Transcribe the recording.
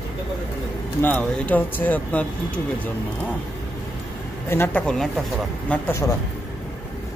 না, এটা হচ্ছে আপনার ইউটিউবের জন্য। হ্যাঁ, এই নাটটা খোল, নাটটা সরা, নাটটা সরা।